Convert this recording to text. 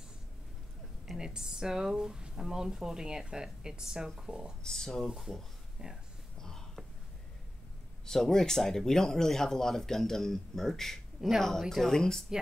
And it's so, I'm unfolding it, but it's so cool. So cool. Yes. So we're excited. We don't really have a lot of Gundam merch. No, we don't. Clothing.